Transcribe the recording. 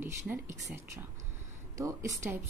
Conditioner etcetera. तो इस type.